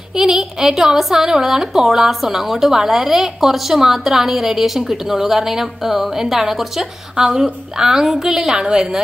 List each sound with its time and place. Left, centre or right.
0.2 s a woman's voice: centre